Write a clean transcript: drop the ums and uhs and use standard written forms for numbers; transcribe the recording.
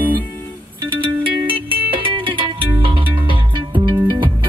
(no speech)